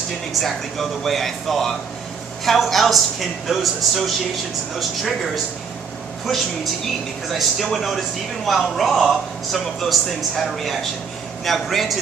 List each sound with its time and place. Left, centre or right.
0.4 s a man's voice: centre